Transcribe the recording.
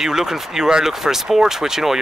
You are looking for a sport which, you know,